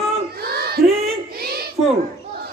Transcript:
3 4.